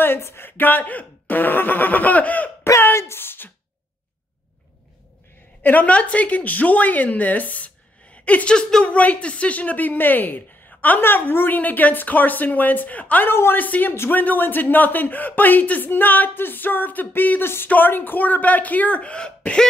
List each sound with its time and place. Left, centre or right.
0.0 s speech: left
3.0 s speech: left
5.6 s a woman's voice: left
8.5 s a woman's voice: centre
8.8 s a woman's voice: left
13.3 s speech: left
13.6 s a woman's voice: left
13.9 s speech: left
14.2 s a woman's voice: left; by 19.7 s centre